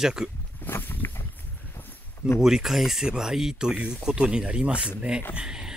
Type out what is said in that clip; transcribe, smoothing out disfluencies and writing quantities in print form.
弱登り返せばいいということになりますね。